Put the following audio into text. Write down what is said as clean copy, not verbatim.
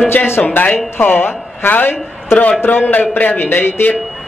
ចេះសំដែងធម៌ ហើយទ្រទ្រង់នៅព្រះវិន័យទៀត។